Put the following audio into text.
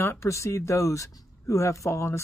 Not precede those who have fallen.